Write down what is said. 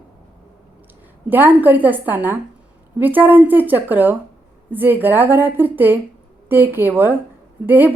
ध्यान करीत असताना विचारांचे चक्र जे गरागरा फिरते ते केवळ.